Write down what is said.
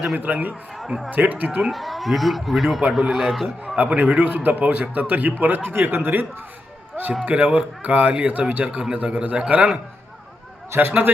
मित्रांनी थेट तिथून व्हिडिओ व्हिडिओ पाठवलेले आहेत. आपण हे व्हिडिओसुद्धा पाहू शकता. तर ही परिस्थिती एकंदरीत शेतकऱ्यावर का आली याचा विचार करण्याचा गरज आहे, कारण शासनाचं.